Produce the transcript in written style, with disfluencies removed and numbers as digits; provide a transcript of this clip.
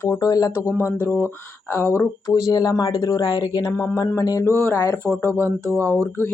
Photo ಎಲ್ಲ ತೊಗೊಂಬಂದರು. ಅವರು ಪೂಜೆ ಎಲ್ಲ ಮಾಡಿದರು ರಾಯರಿಗೆ. ನಮ್ಮ ಅಮ್ಮನ ಮನೆಯಲ್ಲೂ ರಾಯರ ಫೋಟೋ ಬಂತು, ಅವ್ರಿಗೂ.